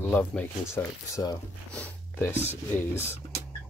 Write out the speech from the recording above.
Love making soap, so this is